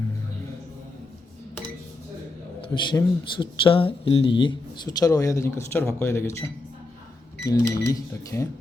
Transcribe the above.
도심 숫자 1, 2, 숫자로 해야 되니까 숫자로 바꿔야 되겠죠. 1, 2 이렇게.